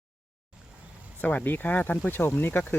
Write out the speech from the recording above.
สวัสดีค่ะท่านผู้ชมนี่ก็คือ